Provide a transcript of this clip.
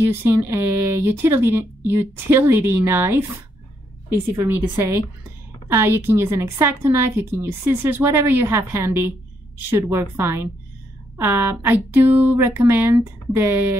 Using a utility knife, easy for me to say. You can use an X-Acto knife, you can use scissors, whatever you have handy should work fine. I do recommend the